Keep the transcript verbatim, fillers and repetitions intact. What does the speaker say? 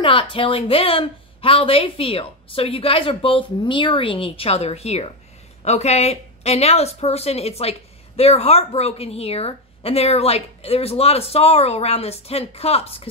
Not telling them how they feel. So you guys are both mirroring each other here, okay? And now this person, it's like they're heartbroken here, and they're like, there's a lot of sorrow around this Ten Cups because